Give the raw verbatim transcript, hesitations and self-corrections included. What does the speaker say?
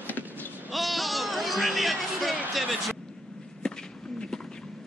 Oh, brilliant from Dimitrov.